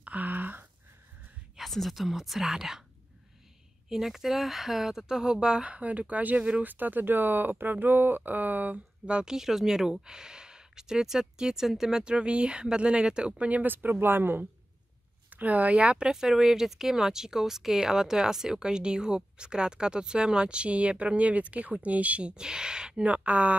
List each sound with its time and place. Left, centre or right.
0.0 s a sound: right
1.6 s speech: centre
3.9 s speech: centre; by 6.6 s right
6.6 s speech: right; by 12.0 s centre
12.0 s speech: centre
13.4 s speech: right
15.2 s speech: right
16.1 s speech: centre
23.0 s speech: right